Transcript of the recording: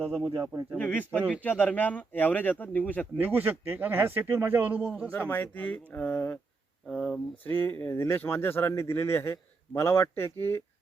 अंदाजामध्ये आपण म्हणजे 20-25च्या दरम्यान ॲव्हरेज आता निघू शकते. निघू शकते, कारण ह्या सेफ्टीवर माझ्या अनुभवानुसार सुंदर सांगतो. माहिती श्री निलेश मांजे सरांनी दिलेली आहे. मला वाटते की.